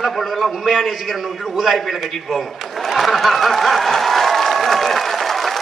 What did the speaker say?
பொழுதெல்லாம் உண்மையான நேசிக்கிறேன்னு விட்டுட்டு ஊதாரி பையில கட்டிட்டு போவோம்.